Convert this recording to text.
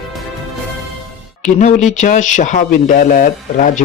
किन्हवलीच्या शहा विद्यालयात.